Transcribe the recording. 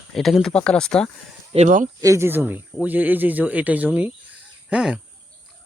এটা কিন্তু পাক্কা রাস্তা। এবং এই যে জমি, ওই যে এই যে এটাই জমি, হ্যাঁ।